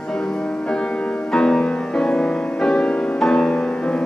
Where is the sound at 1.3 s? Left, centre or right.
Centre.